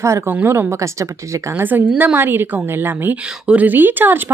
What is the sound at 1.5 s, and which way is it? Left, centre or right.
Speech, right.